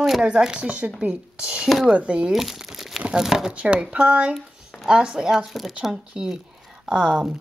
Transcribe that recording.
And there's actually should be two of these. That's for the cherry pie. Ashley asked for the chunky.